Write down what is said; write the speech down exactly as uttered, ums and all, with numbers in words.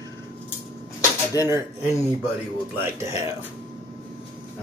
A dinner anybody would like to have.